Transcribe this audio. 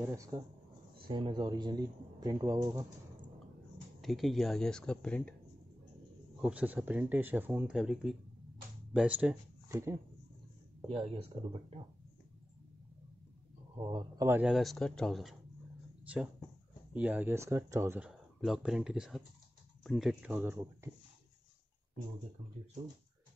इसका same as originally print हुआ होगा, ठीक है। ये आ गया इसका प्रिंट, खूबसूरत सा प्रिंट है, शेफून फैब्रिक भी बेस्ट है, ठीक है। ये आ गया इसका दुपट्टा और अब आ जाएगा इसका ट्राउज़र। अच्छा, ये आ गया इसका trouser block print के साथ प्रिंटेड ट्राउज़र होगा, ठीक। ये हो गया कंप्लीट सूट।